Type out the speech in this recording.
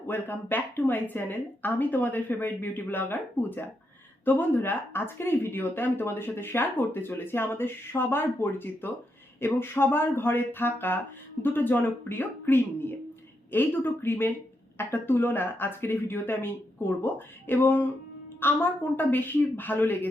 Welcome back to my channel. আমি তোমাদের favourite beauty blogger পূজা। তো বন্ধুরা, আজকের এই ভিডিওতে আমি তোমাদের সাথে শেয়ার করতে চলেছি আমাদের সবার পরিচিত এবং সবার ঘরে থাকা দুটো জনপ্রিয় ক্রিম নিয়ে। এই দুটো ক্রিমের একটা তুলনা আজকের এই ভিডিওতে আমি করব এবং আমার কোনটা বেশি ভালো লেগেছে।